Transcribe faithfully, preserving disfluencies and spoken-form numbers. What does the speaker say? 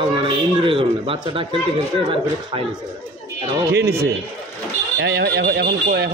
মানে ইন্দুরের জন্য বাচ্চাটা খেলতে খেলতে বার করে খাই নিছে, খেয়ে নিছে। এখন।